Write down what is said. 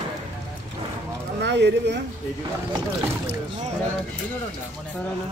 എരിവ്.